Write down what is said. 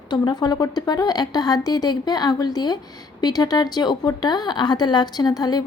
তোমরা ফলো করতে পারো। একটা হাত দিয়ে দেখবে আঙুল দিয়ে পিঠাটার যে উপরটা হাতে লাগছে না, তাহলে।